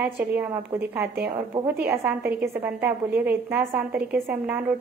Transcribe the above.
चलिए हम आपको दिखाते हैं। और बहुत ही आसान तरीके से बनता है। बोलिएगा इतना आसान तरीके से हम नान रोटी।